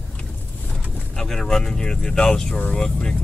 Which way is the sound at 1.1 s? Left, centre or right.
Centre.